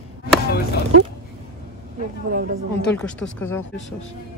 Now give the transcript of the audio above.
Он только что сказал хуесос.